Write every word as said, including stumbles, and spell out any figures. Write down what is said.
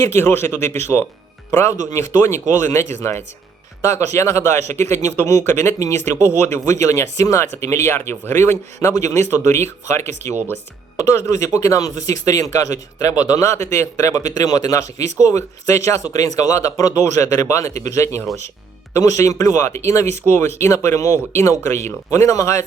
Скільки грошей туди пішло? Правду ніхто ніколи не дізнається. Також я нагадаю, що кілька днів тому Кабінет міністрів погодив виділення сімнадцяти мільярдів гривень на будівництво доріг в Харківській області. Отож, друзі, поки нам з усіх сторін кажуть, треба донатити, треба підтримувати наших військових, в цей час українська влада продовжує дерибанити бюджетні гроші. Тому що їм плювати і на військових, і на перемогу, і на Україну. Вони намагаються.